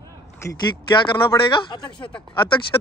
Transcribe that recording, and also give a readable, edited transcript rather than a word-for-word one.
कि क्या करना पड़ेगा? अर्धशतक।